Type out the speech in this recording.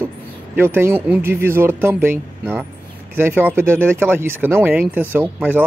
Eu tenho um divisor também, né? Se quiser enfiar uma pederneira que ela risca, não é a intenção, mas ela